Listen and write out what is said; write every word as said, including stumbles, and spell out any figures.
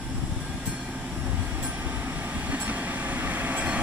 (no speech)